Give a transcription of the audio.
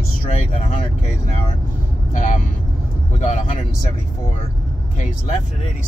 Straight at 100 k's an hour. We got 174 k's left at 80.